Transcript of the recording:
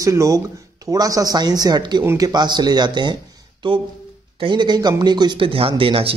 लोग थोड़ा सा साइंस से हटके उनके पास चले जाते हैं। तो कहीं ना कहीं कंपनी को इस पर ध्यान देना चाहिए।